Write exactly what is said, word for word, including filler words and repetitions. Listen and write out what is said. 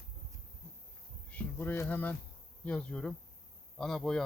Şimdi buraya hemen yazıyorum. Ana boya.